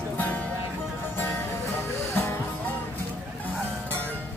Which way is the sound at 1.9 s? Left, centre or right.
Left.